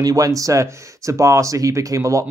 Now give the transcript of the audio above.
When he went to Barca, he became a lot